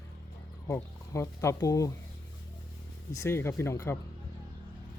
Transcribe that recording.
ขอตาปูอีเซ่ครับพี่น้องครับ